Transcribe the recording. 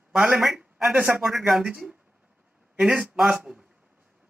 Parliament and they supported Gandhiji in his mass movement.